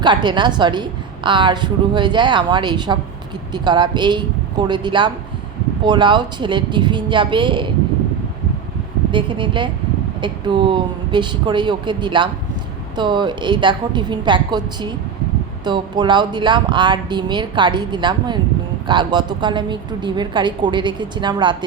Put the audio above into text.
কাটে না, সরি। আর শুরু হয়ে যায় আমার এইসব কীর্তিকলাপ। এই করে দিলাম পোলাও, ছেলের টিফিন যাবে, দেখে নিলে একটু বেশি করেই ওকে দিলাম। তো এই দেখো টিফিন প্যাক করছি, তো পোলাও দিলাম আর ডিমের কারি দিলাম। গতকাল আমি একটু ডিমের কারি করে রেখেছিলাম রাতে।